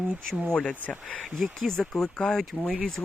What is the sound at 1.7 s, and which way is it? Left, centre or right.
Speech, centre.